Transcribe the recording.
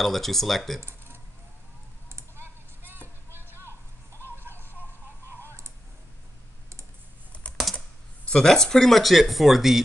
That you selected. So that's pretty much it for the